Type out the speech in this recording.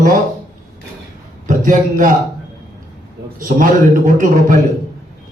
ప్రత్యేకంగా సుమారు 2 కోట్ల రూపాయలు.